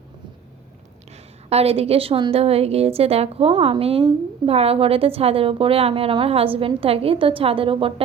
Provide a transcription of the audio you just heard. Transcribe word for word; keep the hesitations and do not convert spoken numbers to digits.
আর এদিকে সন্ধে হয়ে গিয়েছে। দেখো আমি ভাড়া ঘরেতে ছাদের ওপরে আমি আর আমার হাজব্যান্ড থাকি, তো ছাদের ওপরটা।